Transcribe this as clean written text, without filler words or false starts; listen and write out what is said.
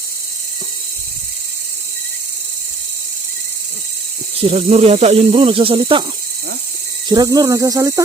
Si Ragnor yata yun bro, nagsasalita. Ha? Si Ragnor nagsasalita.